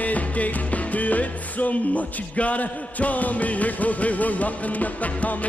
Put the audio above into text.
Cake. He ate so much he got a tummy ache. Oh, they were rocking at the comic.